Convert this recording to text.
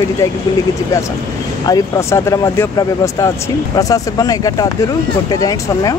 ଏଠି ଯାଇକି ବୁଲିକି ଯିବେ ଆସନ୍ତୁ। ଆହୁରି ପ୍ରସାଦର ମଧ୍ୟ ପୁରା ବ୍ୟବସ୍ଥା ଅଛି। ପ୍ରସାଦ ସେବନ 11ଟା ଅଧରୁ 1 ଯାଏଁ ସମୟ।